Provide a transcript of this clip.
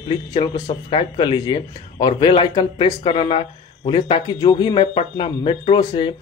please channel को subscribe कर लीजिए और bell icon press करना ना भूलिए, ताकि जो भी मैं पटना मेट्रो से